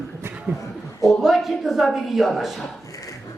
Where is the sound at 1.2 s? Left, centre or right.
Centre.